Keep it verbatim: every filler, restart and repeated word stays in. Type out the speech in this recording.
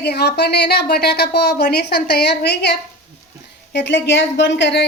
आपण आहे ना बटाटा पोहा बनीसन तयार होई गया, એટલે गॅस बंद करा.